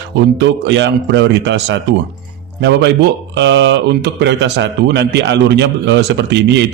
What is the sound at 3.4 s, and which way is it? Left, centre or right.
Speech, right.